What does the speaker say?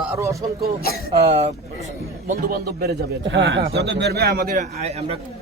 আরো অসংখ্য বন্ধু বান্ধব বেড়ে যাবে। হ্যাঁ, যত বেরবে আমাদের আমরা।